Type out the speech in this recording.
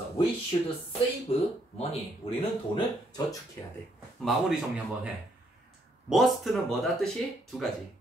We should save money. 우리는 돈을 저축해야 돼. 마무리 정리 한번 해. Must는 뭐다 뜻이? 두 가지.